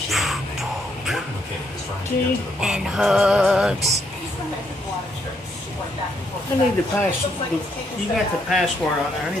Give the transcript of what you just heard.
And hugs. I need the pass. You got the password on there. I need